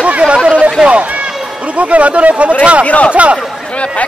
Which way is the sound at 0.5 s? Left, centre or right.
Right.